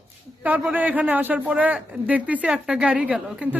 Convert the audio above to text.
তারপরে এখানে আসার পরে দেখতেছি একটা গাড়ি গেল, কিন্তু।